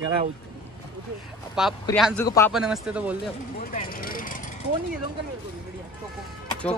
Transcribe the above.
प्रियांशु को पापा नमस्ते तो बोल दे। फोन ही दे दो अंकल मेरे को भी, बढ़िया। चोको।